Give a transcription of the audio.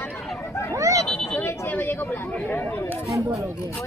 सुबह 6 बजे को बुला।